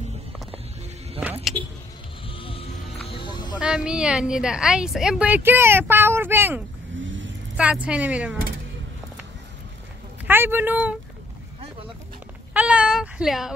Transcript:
हामी यहाँनिर आइस ए के अरे power bank charge छैन मेरोमा। हाई बुनु, हेलो।